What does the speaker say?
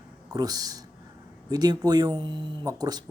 Cruise. Pwede po yung mag-cruise po.